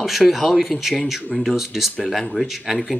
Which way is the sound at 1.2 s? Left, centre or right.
Left.